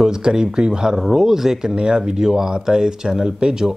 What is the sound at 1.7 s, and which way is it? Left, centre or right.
A man's voice, right.